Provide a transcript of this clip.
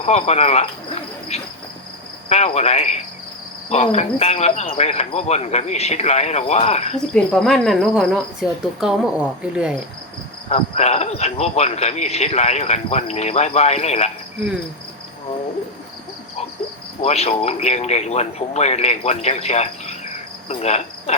พ่อปานนั้นล่ะ น้าวก็ได้ ออกต่างๆ แล้วไป คันบ่เบิ้ลก็มีสิทธิ์หลายดอกว่า มันสิเป็นประมาณนั้นเนาะพ่อเนาะ สิเอาตัวเก่ามาออกเรื่อย ๆ ครับ ก็คันบ่เบิ้ลก็มีสิทธิ์หลายอยู่ คันเบิ้ลนี่บายบายเลยล่ะ หัวสูงเรียงเลขเบิ้ล ผมบ่ได้เลขเบิ้ลจักเทื่อ มันก็